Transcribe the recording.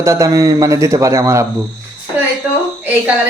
যাতে আমি মানে দিতে পারি আমার আব্বু। তো এই তো এই কালারের।